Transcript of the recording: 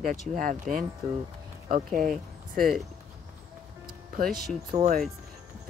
That you have been through, okay, to push you towards.